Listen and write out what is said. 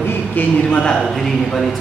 कि केही निर्माताहरू फेरि नेपाली।